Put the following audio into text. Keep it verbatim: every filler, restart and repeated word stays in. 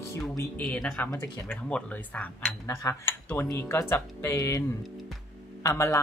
คิว วี เอ นะคะ มันจะเขียนไว้ทั้งหมดเลย สาม อันนะคะ ตัวนี้ก็จะเป็น อามา